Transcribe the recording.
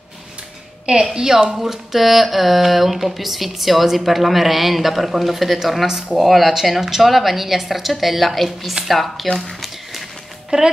E yogurt un po' più sfiziosi per la merenda, per quando Fede torna a scuola, c'è nocciola, vaniglia, stracciatella e pistacchio. Credo.